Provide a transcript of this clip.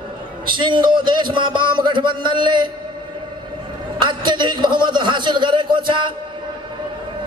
सिंगो देशमा वाम गठबन्धनले अत्यधिक बहुमत हासिल गरेको छ।